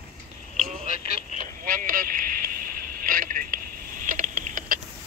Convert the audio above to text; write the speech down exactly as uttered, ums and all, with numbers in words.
Uh, I did one knot ninety.